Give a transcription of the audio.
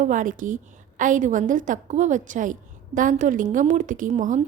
వాడికి 500 తక్కువ వచ్చాయి. దాంతో లింగమూర్తికి మొహం.